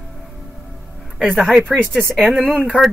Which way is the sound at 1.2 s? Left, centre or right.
Right.